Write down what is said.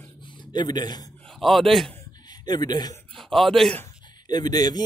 Every day. All day. Every day. All day. Every day. If you